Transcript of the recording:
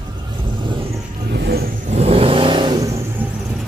(no speech)